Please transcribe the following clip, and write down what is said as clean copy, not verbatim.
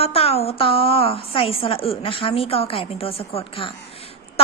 เต่าตอใส่สระอึนะคะ มีกอไก่เป็นตัวสะกดค่ะ